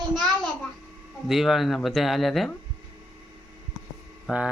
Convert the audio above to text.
દિવાળીના બધા હાલ્યા તેમ.